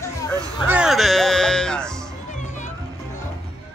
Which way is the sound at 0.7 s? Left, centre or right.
Centre.